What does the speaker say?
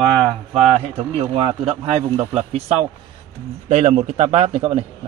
Và hệ thống điều hòa tự động hai vùng độc lập phía sau. Đây là một cái tapat này các bạn này.